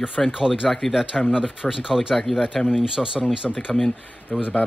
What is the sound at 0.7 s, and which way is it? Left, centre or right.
Speech, centre.